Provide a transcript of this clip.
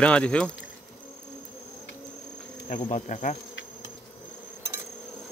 Grande, viu? Pega o balde pra cá.